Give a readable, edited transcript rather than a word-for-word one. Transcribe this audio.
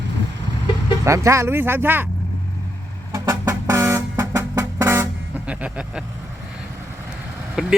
สามช่า ลุยสามช่า คนเดี